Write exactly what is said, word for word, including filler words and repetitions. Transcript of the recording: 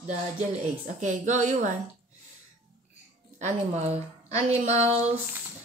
The Jelly Ace. Okay, go, Iwan. Animal. Animals.